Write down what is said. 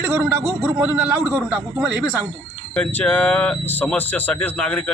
करून टाकू, ग्रुपमधून त्यांना आउट करून टाकू, तुम्हाला हे बी सांगतो. नागरिकांच्या समस्येसाठीच नागरिकांनी.